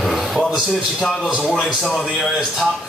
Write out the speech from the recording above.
Well, the city of Chicago is awarding some of the area's top